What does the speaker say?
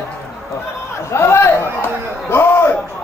Давай!